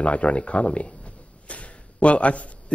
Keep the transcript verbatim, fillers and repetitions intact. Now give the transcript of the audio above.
Nigerian economy? Well, I th-